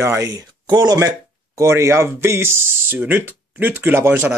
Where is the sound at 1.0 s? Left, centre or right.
Right.